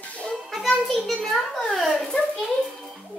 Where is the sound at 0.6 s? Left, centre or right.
Centre.